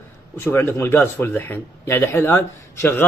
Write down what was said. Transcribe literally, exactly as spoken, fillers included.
وشوفوا عندكم الغاز full دحين، يعني دحين الآن شغال.